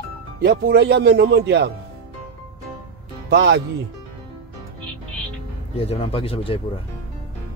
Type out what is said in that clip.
Ya pura ya menomo diang. Pagi. Ya, jam 6 pagi sampai Jayapura.